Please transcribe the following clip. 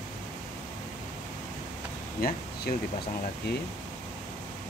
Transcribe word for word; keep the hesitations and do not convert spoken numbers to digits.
Ya, seal dipasang lagi.